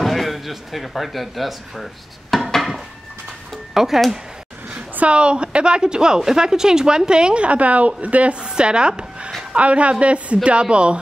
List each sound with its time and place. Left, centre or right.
0.0 s speech: centre
2.3 s dishes: centre
3.7 s speech: centre
4.6 s a woman's voice: right
9.6 s a woman's voice: right